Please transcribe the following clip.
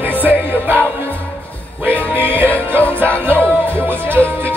They say about me. When the end comes, I know it was just a